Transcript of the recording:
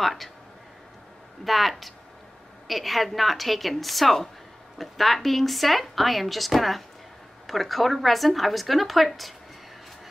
That it had not taken. So with that being said, I am just gonna put a coat of resin. I was gonna put